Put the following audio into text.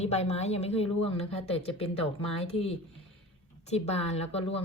ใบไม้ยังไม่ค่อยร่วงนะคะ แต่จะเป็นดอกไม้ที่บานแล้วก็ร่วง